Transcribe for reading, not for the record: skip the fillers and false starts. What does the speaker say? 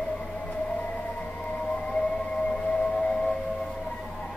(no speech)